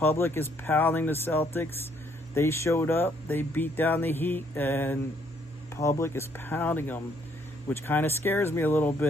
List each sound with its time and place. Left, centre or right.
0.0 s speech: centre